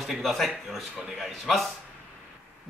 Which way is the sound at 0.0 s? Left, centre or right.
Centre.